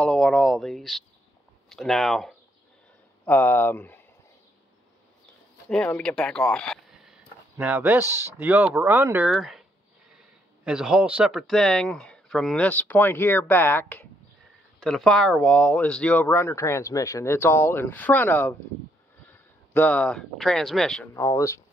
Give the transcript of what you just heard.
On all these. Now, yeah, let me get back off. Now this, the over-under, is a whole separate thing from this point here back to the firewall is the over-under transmission. It's all in front of the transmission. All this.